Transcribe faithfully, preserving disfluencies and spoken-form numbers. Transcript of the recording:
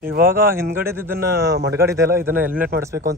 ಇವಾಗ ಹಿಂದ್ಗಡೆದು ಇದನ್ನ ಮಡ್ಗಾಡಿದೆಲ್ಲ ಇದನ್ನ ಎಲಿಮಿನೇಟ್ ಮಾಡಿಸ್ಬೇಕು ಅಂತ.